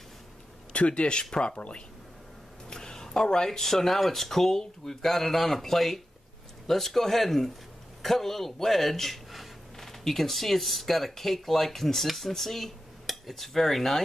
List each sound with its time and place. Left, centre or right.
0.7 s speech: left
2.7 s speech: centre